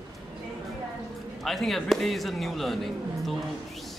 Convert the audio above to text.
I think every day is a new learning. तो।